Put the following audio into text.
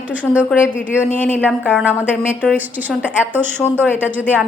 একটু সুন্দর করে ভিডিও নিয়ে নিলাম, কারণ আমাদের মেট্রো স্টেশনটা এত সুন্দর, এটা যদি আমি